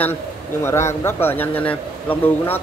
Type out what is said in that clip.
Nhanh nhưng mà ra cũng rất là nhanh nha anh em. Lông đuôi của nó.